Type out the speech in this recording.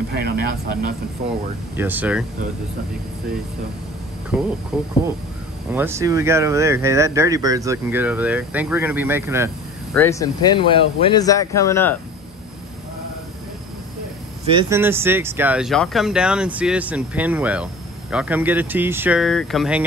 Paint on the outside, nothing forward. Yes, sir. So it's just something you can see. So cool, cool, cool. Well, let's see what we got over there. Hey, that Dirty Bird's looking good over there. I think we're gonna be making a race in Pinwheel. When is that coming up? 5th and the 6th, guys. Y'all come down and see us in Pinwheel. Y'all come get a t-shirt, come hang